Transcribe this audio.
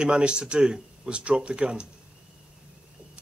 He managed to do was drop the gun.